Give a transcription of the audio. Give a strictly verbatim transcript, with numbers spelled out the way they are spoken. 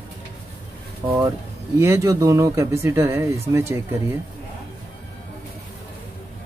और ये जो दोनों कैपेसिटर है इसमें चेक करिए।